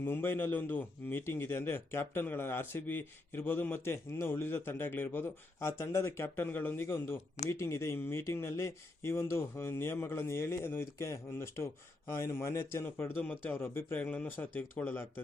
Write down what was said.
ಮುಂಬೈನಲ್ಲಿ ಒಂದು ಮೀಟಿಂಗ್ ಇದೆ. ಅಂದರೆ ಕ್ಯಾಪ್ಟನ್ಗಳ RCB ಇರ್ಬೋದು ಮತ್ತು ಇನ್ನು ಉಳಿದ ತಂಡಗಳಿರ್ಬೋದು, ಆ ತಂಡದ ಕ್ಯಾಪ್ಟನ್ಗಳೊಂದಿಗೆ ಒಂದು ಮೀಟಿಂಗ್ ಇದೆ. ಈ ಮೀಟಿಂಗ್ನಲ್ಲಿ ಈ ಒಂದು ನಿಯಮಗಳನ್ನು ಹೇಳಿ ಅದು ಇದಕ್ಕೆ ಒಂದಷ್ಟು ಏನು ಮಾನ್ಯತೆಯನ್ನು ಪಡೆದು ಮತ್ತು ಅವರ ಅಭಿಪ್ರಾಯಗಳನ್ನು ಸಹ ತೆಗೆದುಕೊಳ್ಳಲಾಗ್ತದೆ.